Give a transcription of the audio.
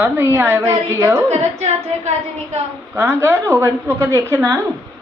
नहीं आए बैठी हो। करत जात है, का जनी का। कहाँ गए रहो बहन, तोका देखे ना।